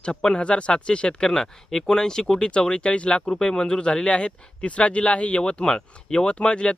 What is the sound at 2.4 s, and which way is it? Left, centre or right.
Speech, left.